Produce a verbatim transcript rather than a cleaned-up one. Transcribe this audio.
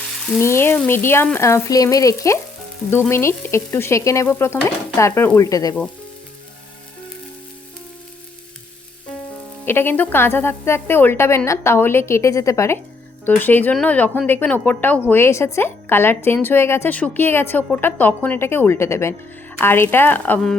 নিয়ে মিডিয়াম ফ্লেমে রেখে দু মিনিট একটু সেঁকে নেব প্রথমে, তারপর উল্টে দেব। এটা কিন্তু কাঁচা থাকতে থাকতে উল্টাবেন না, তাহলে কেটে যেতে পারে। তো সেই জন্য যখন দেখবেন ওপরটাও হয়ে এসেছে, কালার চেঞ্জ হয়ে গেছে, শুকিয়ে গেছে ওপরটা, তখন এটাকে উল্টে দেবেন। আর এটা